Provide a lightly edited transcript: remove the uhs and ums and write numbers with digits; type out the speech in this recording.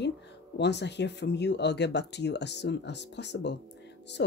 Once I hear from you, I'll get back to you as soon as possible. So